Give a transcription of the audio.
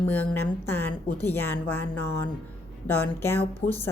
เมืองน้ำตาล อุทยานวานร ดอนแก้วพุทธ